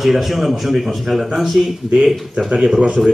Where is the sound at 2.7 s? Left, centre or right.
Right.